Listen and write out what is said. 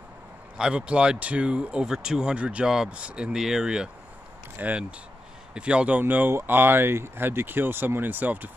I've applied to over 200 jobs in the area, and if y'all don't know, I had to kill someone in self-defense.